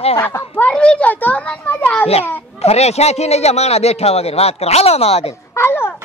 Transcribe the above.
ફરવી જો તો મને મજા આવે. ફરે શ્યાંથી ને ગયા માણા બેઠા વગર વાત કરો. હાલો માં આગળ. હાલો.